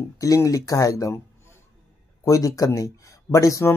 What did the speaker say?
Clean लिखा है एकदम, कोई दिक्कत नहीं। बट इसमें।